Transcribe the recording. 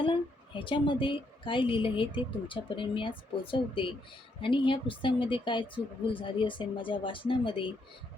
चला, ह्याच्यामध्ये काय लिहिलं आहे ते तुमच्यापर्यंत मी आज पोचवते आणि ह्या पुस्तकामध्ये काय चूकभूल झाली असेल माझ्या वाचनामध्ये.